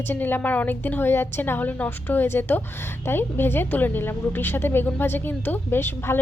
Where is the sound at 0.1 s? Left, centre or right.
Left.